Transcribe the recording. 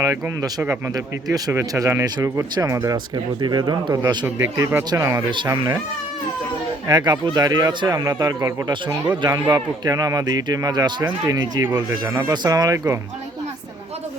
আলাইকুম দর্শক, আপনাদের প্রীতি ও শুভেচ্ছা জানিয়ে শুরু করছি আমাদের আজকের প্রতিবেদন। তো দর্শক দেখতেই পাচ্ছেন আমাদের সামনে এক আপু দাঁড়িয়ে আছে, আমরা তার গল্পটা শুনবো, জানবো আপু কেন আমাদের ইউটিউব মাঝে আসলেন, তিনি কি বলতে চান। আপু আসসালামু আলাইকুম। ওয়ালাইকুম আসসালাম।